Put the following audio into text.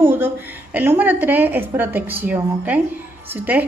El número 3 es protección, ¿ok? Si ustedes